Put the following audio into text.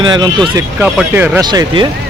ಮ್ಯಾಗಂತೂ ಸಿಕ್ಕಾಪಟ್ಟೆ ರಶ್ ಐತಿ.